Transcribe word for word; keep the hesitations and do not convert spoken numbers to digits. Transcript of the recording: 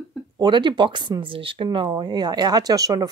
Oder die boxen sich, genau. Ja, er hat ja schon eine